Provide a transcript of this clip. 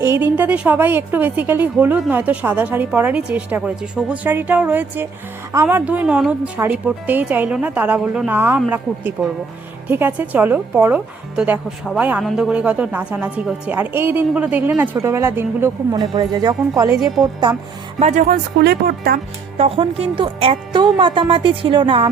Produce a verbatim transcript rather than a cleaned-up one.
এই দিনটাতে সবাই একটু বেসিক্যালি হলুদ নয়তো সাদা শাড়ি পরারই চেষ্টা করেছে। সবুজ শাড়িটাও রয়েছে। আমার দুই ননদ শাড়ি পরতেই চাইলো না, তারা বললো না আমরা কুর্তি পরবো। ঠিক আছে চলো পরো। তো দেখো সবাই আনন্দ করে কত নাচানাচি করছে। আর এই দিনগুলো দেখলে না ছোটোবেলার দিনগুলো খুব মনে পড়ে যায়। যখন কলেজে পড়তাম বা যখন স্কুলে পড়তাম তখন কিন্তু এত মাতামাতি ছিল না।